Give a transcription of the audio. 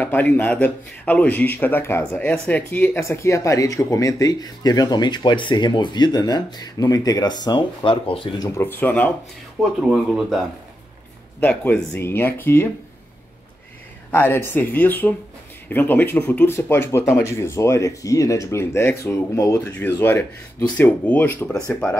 Atrapalhe em nada a logística da casa. Essa aqui é a parede que eu comentei, que eventualmente pode ser removida, né, numa integração, claro, com o auxílio de um profissional. Outro ângulo da cozinha aqui. A área de serviço. Eventualmente no futuro você pode botar uma divisória aqui, né, de blindex ou alguma outra divisória do seu gosto para separar.